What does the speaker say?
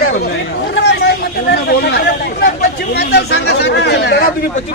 पूर्ण पश्चिम मतदारसंघासाठी. तुम्ही.